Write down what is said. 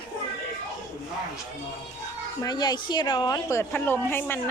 หมาใหญ่ขี้ร้อนเปิดพัดลมให้มัน